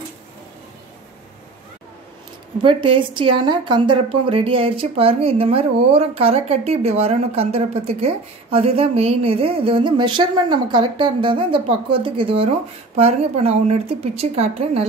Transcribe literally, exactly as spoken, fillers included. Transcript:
இப்போ டேஸ்டியான கந்தரப்பம் ரெடி ஆயிடுச்சு பாருங்கள். இந்த மாதிரி ஓரம் கரை கட்டி இப்படி வரணும் கந்தரப்பத்துக்கு, அதுதான் மெயின். இது இது வந்து மெஷர்மெண்ட் நம்ம கரெக்டாக இருந்தால் தான் இந்த பக்குவத்துக்கு இது வரும். பாருங்கள், இப்போ நான் ஒன்று எடுத்து பிச்சு காட்டுறேன். நல்லா.